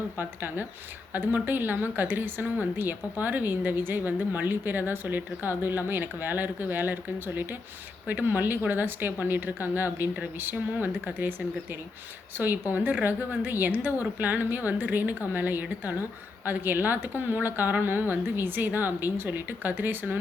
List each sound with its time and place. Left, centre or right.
0.2 s a woman's voice: right